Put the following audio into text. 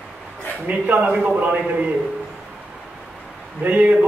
मीका नबी को बुलाने के लिए भेजे गए।